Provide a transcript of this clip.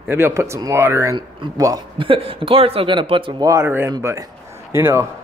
Maybe I'll put some water in. Well, of course I'm going to put some water in, but you know.